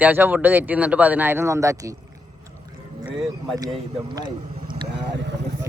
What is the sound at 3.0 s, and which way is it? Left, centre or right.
Speech, centre.